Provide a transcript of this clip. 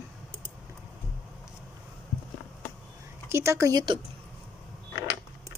Kita ke YouTube.